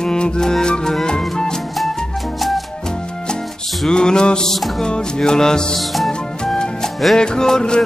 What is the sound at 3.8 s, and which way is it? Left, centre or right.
Music, left.